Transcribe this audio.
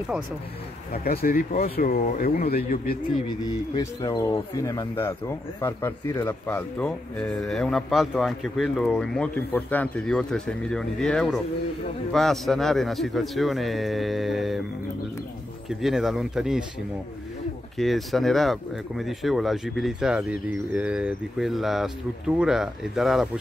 Riposo. La casa di riposo è uno degli obiettivi di questo fine mandato, far partire l'appalto. È un appalto anche quello molto importante di oltre 6 milioni di euro, va a sanare una situazione che viene da lontanissimo, che sanerà, come dicevo, l'agibilità di quella struttura e darà la possibilità.